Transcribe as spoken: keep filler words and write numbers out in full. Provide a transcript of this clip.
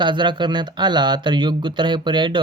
साजरा करण्यात आला? तर योग्य उत्तर आहे पर्याय ड.